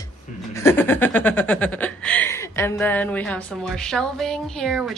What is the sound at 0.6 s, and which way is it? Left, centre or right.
Chuckle, centre.